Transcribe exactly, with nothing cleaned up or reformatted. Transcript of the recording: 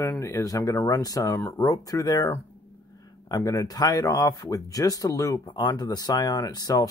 Is I'm gonna run some rope through there. I'm gonna tie it off with just a loop onto the scion itself.